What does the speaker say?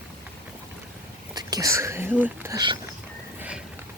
Такі схили теж.